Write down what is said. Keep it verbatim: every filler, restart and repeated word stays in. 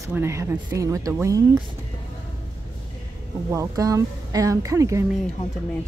This one I haven't seen with the wings. Welcome. And um, kind of giving me Haunted Mansion.